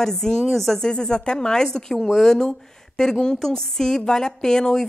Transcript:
Maiorzinhos, às vezes até mais do que um ano, perguntam se vale a pena ou